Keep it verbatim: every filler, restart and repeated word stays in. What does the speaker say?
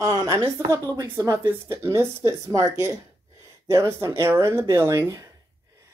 Um, I missed a couple of weeks of my Misfits Market. There was some error in the billing.